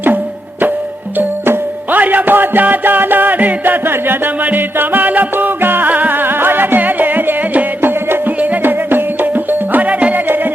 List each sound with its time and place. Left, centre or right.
1.5 s music: right